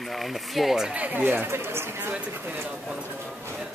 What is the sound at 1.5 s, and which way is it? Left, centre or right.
Speech, right.